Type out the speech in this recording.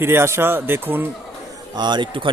ফিরে আসা দেখুন আর একটুখানি।